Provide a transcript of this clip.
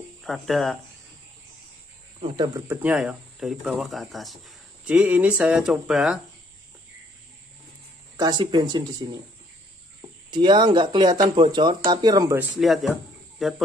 Rada ada berbetnya ya, dari bawah ke atas. Jadi ini saya coba kasih bensin di sini. Dia nggak kelihatan bocor, tapi rembes. Lihat ya, lihat.